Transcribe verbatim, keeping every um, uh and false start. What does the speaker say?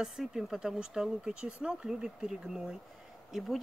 Засыпем, потому что лук и чеснок любит перегной. И будет.